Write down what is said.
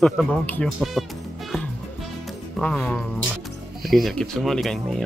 너무 귀여워. 여기는 이렇게 두 마리가 있네요.